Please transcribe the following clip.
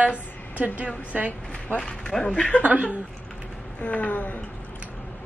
To do, say, what? What?